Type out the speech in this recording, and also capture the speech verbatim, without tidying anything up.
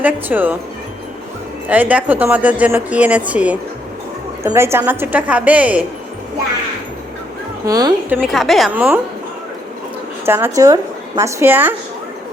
দেখছো? এই দেখো তোমাদের জন্য কি এনেছি। তোমরা এই চানাচুরটা খাবে? হুম, তুমি খাবে আম্মু চানাচুর? মাসফিয়া?